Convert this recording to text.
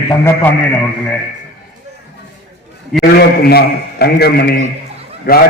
தங்கப்பாண்டியன் அவர்களே, செல்வகுமார், தங்கமணி, ராஜ்.